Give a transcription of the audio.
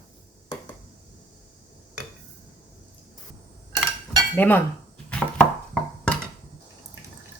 레몬.